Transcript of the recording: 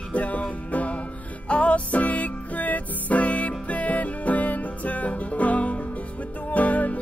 Don't know. All secrets sleep in winter clothes with the one.